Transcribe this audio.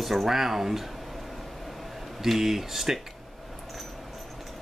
Around the stick.